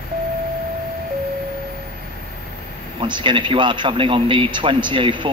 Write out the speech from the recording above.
Once again, if you are travelling on the 2004